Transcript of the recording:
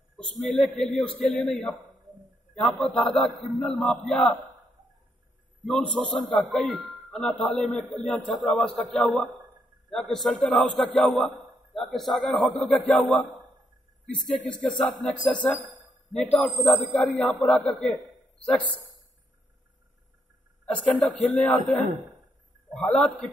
उस मेले के लिए, उसके लिए नहीं। अब यहाँ पर दादा क्रिमिनल माफिया यौन शोषण का कई अनाथालय में कल्याण छात्रावास का क्या हुआ, यहाँ के शेल्टर हाउस का क्या हुआ, यहाँ के सागर होटल का क्या हुआ, किसके किसके साथ नेक्सस है। नेता और पदाधिकारी यहाँ पर आकर के सेक्स स्कैंडल खेलने आते हैं। हालात।